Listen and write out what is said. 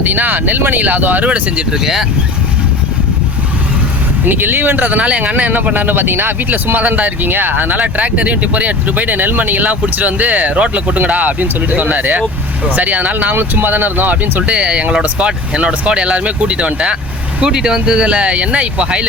பார்த்தீங்கன்னா நெல்மணியில் அதோ அறுவடை செஞ்சுட்டு இருக்கு. இன்னைக்கு லீவுன்றதுனால எங்கள் அண்ணன் என்ன பண்ணாருன்னு பார்த்தீங்கன்னா, வீட்டில் சும்மா தான்டா இருக்கீங்க, அதனால டிராக்டரையும் டிப்பரையும் எடுத்துகிட்டு போயிட்டு நெல்மணிகள்லாம் பிடிச்சிட்டு வந்து ரோட்டில் கொட்டுங்கடா அப்படின்னு சொல்லிட்டு சொன்னார். சரி, அதனால நாங்களும் சும்மா தானே இருந்தோம் அப்படின்னு சொல்லிட்டு என்னோட ஸ்குவாட் எல்லாருமே கூட்டிகிட்டு வந்துட்டேன். கூட்டிகிட்டு வந்ததில் என்ன இப்போ ஹைலைட்.